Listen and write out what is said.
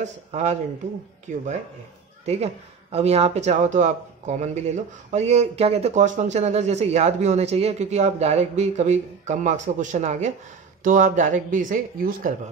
R into Q by A, ठीक है। अब यहाँ पे चाहो तो आप कॉमन भी ले लो, और ये क्या कहते हैं कॉस्ट फंक्शन अगर जैसे याद भी होने चाहिए, क्योंकि आप डायरेक्ट भी कभी कम मार्क्स का क्वेश्चन आ गया तो आप डायरेक्ट भी इसे यूज़ कर पाओ।